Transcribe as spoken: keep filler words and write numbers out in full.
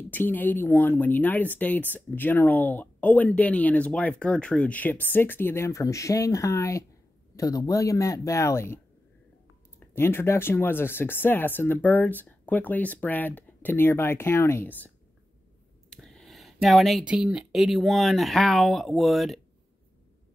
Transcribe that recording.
eighteen eighty-one, when United States General Owen Denny and his wife Gertrude shipped sixty of them from Shanghai to the Willamette Valley. The introduction was a success, and the birds quickly spread to nearby counties. Now, in eighteen eighty-one, Howe would